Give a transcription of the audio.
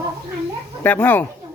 แป๊บเฮา